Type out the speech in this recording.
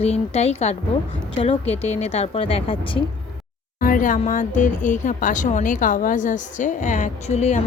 গ্রিনটাই কাটবো। চলো কেটে এনে তারপরে দেখাচ্ছি। আর আমাদের এইখানে পাশে অনেক আওয়াজ আসছে। অ্যাকচুয়ালি।